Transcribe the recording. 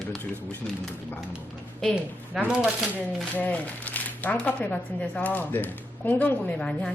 이런 쪽에서 오시는 분들도 많은 건가요? 예, 남원 같은 데는 이제 맘카페 같은 데서 네. 공동구매 많이.